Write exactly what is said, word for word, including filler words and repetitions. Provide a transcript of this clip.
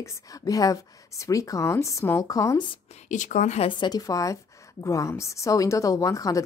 We have three cones, small cones. Each cone has thirty-five grams. So in total one hundred.